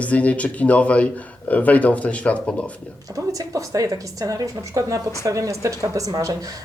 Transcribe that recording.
Telewizyjnej czy kinowej wejdą w ten świat ponownie. A powiedz, jak powstaje taki scenariusz na przykład na podstawie Miasteczka bez marzeń?